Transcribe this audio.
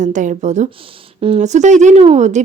ಅಂತ ಹೇಳ್ಬೋದು. ಸುಧಾ, ಇದೇನು?